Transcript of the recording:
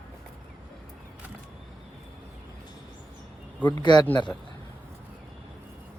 Good gardener.